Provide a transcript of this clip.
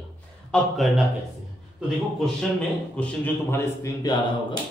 अब करना कैसे है, तो देखो क्वेश्चन में, क्वेश्चन जो तुम्हारे स्क्रीन पे आ रहा होगा।